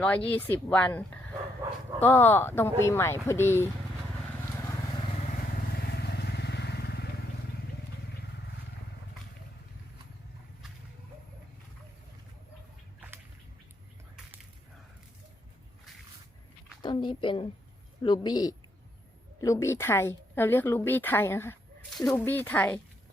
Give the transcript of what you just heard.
120 วัน ก็ตรงปีใหม่พอดี ต้นนี้เป็น รูบี้ รูบี้ไทย เราเรียกรูบี้ไทยนะคะ รูบี้ไทย